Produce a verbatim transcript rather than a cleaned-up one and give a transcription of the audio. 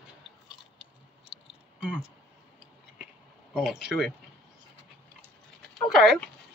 Mm. Oh, it's chewy. Okay.